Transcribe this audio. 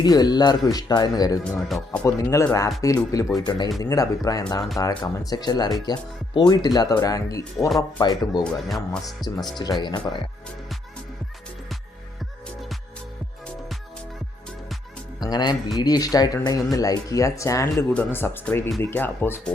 Video എല്ലാവർക്കും ഇഷ്ടമായെന്ന് കരുതുന്നു കേട്ടോ. അപ്പോൾ നിങ്ങൾ റാപ്പി ലൂപ്പിൽ പോയിട്ടുണ്ടെങ്കിൽ നിങ്ങളുടെ അഭിപ്രായം എന്താണെന്ന് താഴെ കമൻറ്റ് സെക്ഷനിൽ അറിയിക്കുക. പോയിട്ടില്ലാത്തവരാണെങ്കിൽ ഉറപ്പായിട്ടും പോവുക. ഞാൻ മസ്റ്റ് ട്രൈ തന്നെ പറയാം. അങ്ങനെ വീഡിയോ ഇഷ്ടമായിട്ടുണ്ടെങ്കിൽ ഒന്ന് ലൈക്ക് ചെയ്യുക, ചാനൽ കൂടെ ഒന്ന് സബ്സ്ക്രൈബ് ചെയ്തേക്കുക. അപ്പോൾ.